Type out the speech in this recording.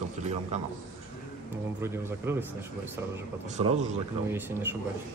Телеграм-канал. Ну, он вроде его закрыл, если не ошибаюсь, сразу же потом. Сразу же закрыл? Ну, если не ошибаюсь.